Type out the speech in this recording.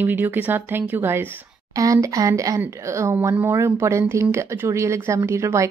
Video के साथ। Thank you guys. And one more important thing, जो real exam material Y.